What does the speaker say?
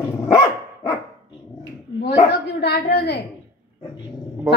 बोल दो, क्यों डांट रहे हो उसे?